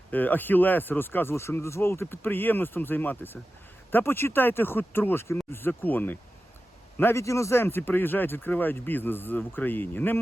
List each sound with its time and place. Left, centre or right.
0.1 s speech: centre